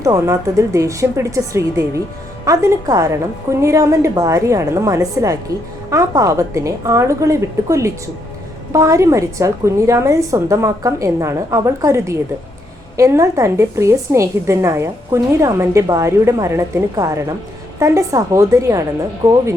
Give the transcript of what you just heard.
തോന്നാത്തതിൽ ദേഷ്യം പിടിച്ച ശ്രീദേവി അതിന് കാരണം കുഞ്ഞിരാമന്റെ ഭാര്യയാണെന്ന് മനസ്സിലാക്കി ആ പാവത്തിനെ ആളുകളെ വിട്ട് കൊല്ലിച്ചു. ഭാര്യ മരിച്ചാൽ കുഞ്ഞിരാമനെ സ്വന്തമാക്കാം എന്നാണ് അവൾ കരുതിയത്. എന്നാൽ തന്റെ പ്രിയ സ്നേഹിതനായ കുഞ്ഞിരാമന്റെ ഭാര്യയുടെ മരണത്തിന് കാരണം തന്റെ സഹോദരിയാണെന്ന് ഗോവിന്ദൻ.